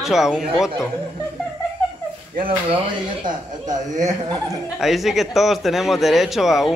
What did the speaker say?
A un voto. Ya no, ya está. Ahí sí que todos tenemos derecho a un